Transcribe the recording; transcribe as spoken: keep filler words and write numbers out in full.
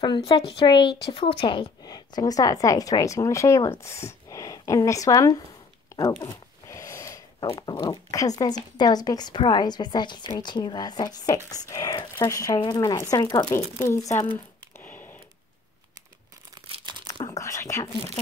From thirty-three to forty. So I'm gonna start at thirty-three. So I'm gonna show you what's in this one. Oh, oh, oh, because there's there was a big surprise with thirty-three to uh, thirty-six, which I shall show you in a minute. So we got the, these, um, oh gosh, I can't think of